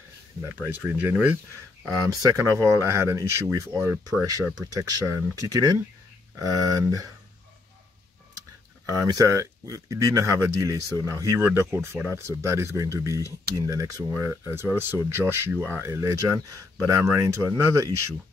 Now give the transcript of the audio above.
In that price range anyways. Second of all, I had an issue with oil pressure protection kicking in, and it didn't have a delay, so now he wrote the code for that, so that is going to be in the next one as well. So Josh, you are a legend. But I'm running into another issue.